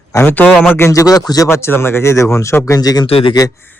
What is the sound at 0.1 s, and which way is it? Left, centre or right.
A man's voice, centre.